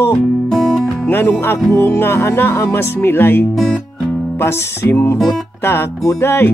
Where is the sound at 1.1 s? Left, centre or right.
Left.